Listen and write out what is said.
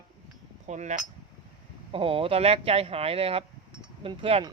พ้นแล้ว โอ้โห ตอนแรกใจหายเลยครับ เพื่อนๆ